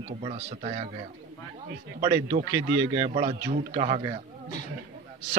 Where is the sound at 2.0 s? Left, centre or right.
Right.